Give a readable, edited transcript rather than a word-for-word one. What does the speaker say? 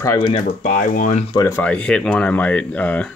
Probably would never buy one, but if I hit one, I might.